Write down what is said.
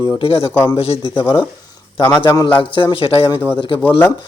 ঠিক আছে, কম বেশি দিতে পারো। তো আমার যেমন লাগছে আমি সেটাই আমি তোমাদেরকে বললাম।